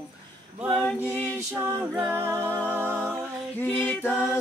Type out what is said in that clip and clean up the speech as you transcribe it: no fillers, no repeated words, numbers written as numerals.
Münyi shangrü kita.